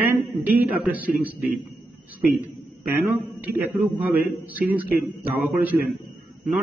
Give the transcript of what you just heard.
Pan did after Syrinx did speed. প্যানও ঠিক একরূপভাবে সিরিংসকে ধাওয়া করেছিলেন। নট.